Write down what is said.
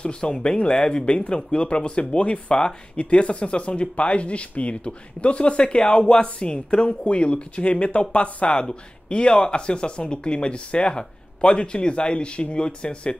Construção bem leve, bem tranquila para você borrifar e ter essa sensação de paz de espírito. Então, se você quer algo assim, tranquilo, que te remeta ao passado e à sensação do clima de serra, pode utilizar Elixir 1870.